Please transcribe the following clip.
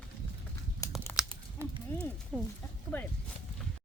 একেবারে।